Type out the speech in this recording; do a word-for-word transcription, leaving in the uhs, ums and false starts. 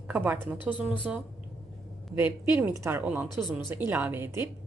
Kabartma tozumuzu ve bir miktar olan tuzumuzu ilave edip